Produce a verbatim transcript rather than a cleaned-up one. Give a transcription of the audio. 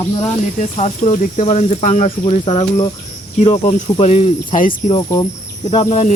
আপনারা নেটে সার্চ করেও দেখতে পারেন যে পাঙ্গা সুপারির চারাগুলো কীরকম, সুপারির সাইজ কীরকম, এটা আপনারা।